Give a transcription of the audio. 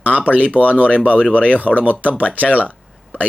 ആ പള്ളിയിൽ പോകാമെന്ന് പറയുമ്പോൾ അവർ പറയും അവിടെ മൊത്തം പച്ചകളാണ്.